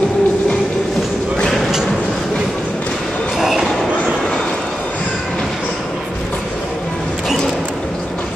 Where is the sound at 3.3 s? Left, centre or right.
Centre.